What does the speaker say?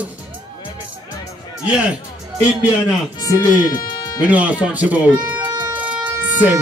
Yeah, Indiana, Celine. Me know her from about 7.